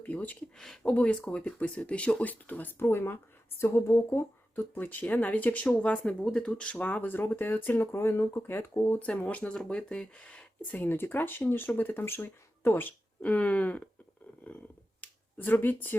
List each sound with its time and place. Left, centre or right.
0.1 s speech: centre
0.6 s speech: centre; by 9.0 s left
9.0 s speech: centre
15.0 s a sound: left